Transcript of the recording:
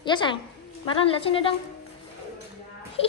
Ya sayang, Marlon lihat sini dong.